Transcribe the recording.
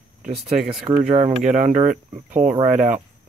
Just take a screwdriver and get under it and pull it right out.